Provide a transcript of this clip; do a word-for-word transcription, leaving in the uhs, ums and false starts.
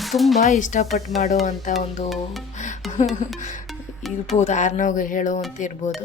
ತುಂಬ ಇಷ್ಟಪಟ್ಟು ಮಾಡುವಂಥ ಒಂದು ಇರ್ಬೋದು, ಆರ್ನವ್ ಹೇಳುವಂತ ಇರ್ಬೋದು.